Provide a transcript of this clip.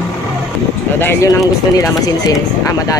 So dahil yun ang gusto nila, masinsin, madali.